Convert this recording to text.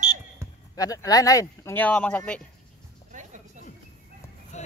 Lain, lain. Mangiau Amang Sakti.